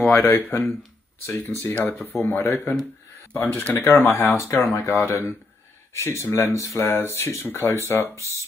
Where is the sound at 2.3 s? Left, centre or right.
Left.